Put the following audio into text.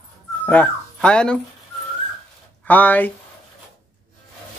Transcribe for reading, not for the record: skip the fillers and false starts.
రా, హాయ్ అను, హాయ్.